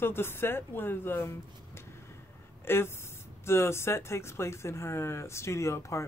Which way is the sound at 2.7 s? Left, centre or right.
Left.